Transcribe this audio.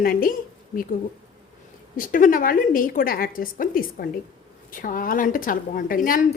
అండి. మీకు ఇష్టం ఉన్న వాళ్ళు నెయ్యి కూడా యాడ్ చేసుకొని తీసుకోండి. చాలా అంటే చాలా బాగుంటుంది. తినాలని.